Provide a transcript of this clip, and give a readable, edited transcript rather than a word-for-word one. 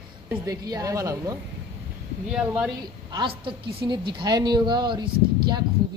देखिए आने वाला हूँ ना, ये अलमारी आज तक किसी ने दिखाया नहीं होगा और इसकी क्या खूबी।